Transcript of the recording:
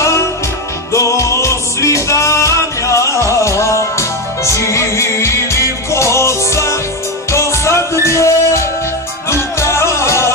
Do svitanja živim ko san, do zadnje duka.